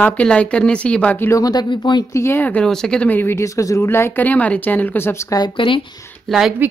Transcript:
आपके लाइक करने से ये बाकी लोगों तक भी पहुंचती है। अगर हो सके तो मेरी वीडियोस को ज़रूर लाइक करें, हमारे चैनल को सब्सक्राइब करें, लाइक भी।